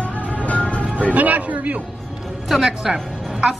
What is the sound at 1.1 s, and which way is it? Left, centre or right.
Speech, right.